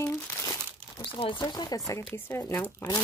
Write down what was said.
First of all, is there like a second piece to it? No, I don't.